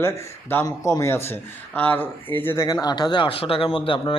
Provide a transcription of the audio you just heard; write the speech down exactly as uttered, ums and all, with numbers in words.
দাম কমই আছে। আর এই যে দেখেন, আট হাজার আটশো টাকার মধ্যে আপনারা।